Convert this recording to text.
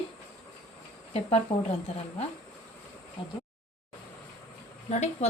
Pepper powder ಅಂತಾರಲ್ವ ಅದು. ನೋಡಿ.